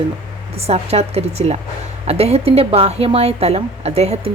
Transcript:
അത് സാക്ഷാത്കരിച്ചില്ല. അദ്ദേഹത്തിന്റെ ബാഹ്യമായ തലം അദ്ദേഹത്തിന്റെ.